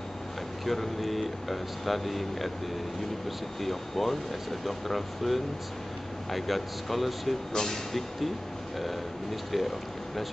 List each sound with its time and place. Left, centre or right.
0.7 s speech: centre
7.5 s speech: centre
8.7 s speech: centre